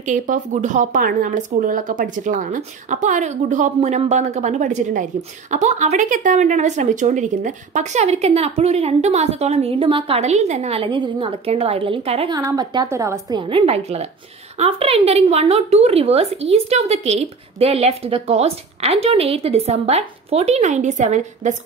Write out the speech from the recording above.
Cape of good hope ആണ് നമ്മൾ സ്കൂളുകളിലൊക്കെ പഠിച്ചിട്ടുള്ളതാണ്. അപ്പോൾ ആ ഒരു ഗുഡ് ഹോപ്പ് മുനമ്പ എന്നൊക്കെ പറഞ്ഞ് പഠിച്ചിട്ടുണ്ടായിരിക്കും. അപ്പോൾ അവിടേക്ക് എത്താൻ വേണ്ടിയാണ് അവർ ശ്രമിച്ചുകൊണ്ടിരിക്കുന്നത്. പക്ഷെ അവർക്ക് എന്താണ്, അപ്പോഴും ഒരു 2 മാസത്തോളം വീണ്ടും ആ കടലിൽ തന്നെ അലഞ്ഞു തിരിഞ്ഞ് നടക്കേണ്ടതായിട്ടുള്ള, അല്ലെങ്കിൽ കര കാണാൻ പറ്റാത്തൊരവസ്ഥയാണ് ഉണ്ടായിട്ടുള്ളത്. After entering one or two rivers east of the Cape, they left the coast, and on 8th December 1497 the